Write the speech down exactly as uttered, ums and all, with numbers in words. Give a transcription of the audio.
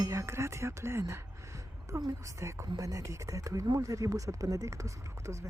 Gratia plena, Dominus tecum, benedicta tu in mulieribus et benedictus fructus.